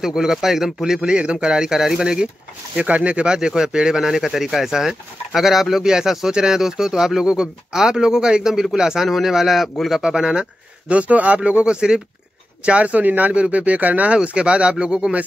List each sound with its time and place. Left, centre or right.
0.0 s speech: centre
2.7 s speech: right